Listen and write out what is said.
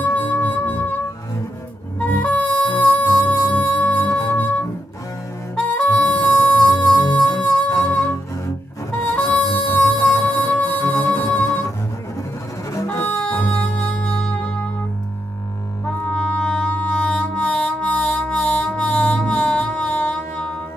(no speech)